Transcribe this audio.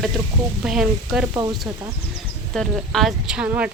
तर खूप भयंकर पाऊस होता. तर आज छान वाटतं.